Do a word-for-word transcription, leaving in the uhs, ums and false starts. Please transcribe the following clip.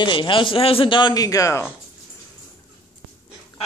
How's how's the doggy go?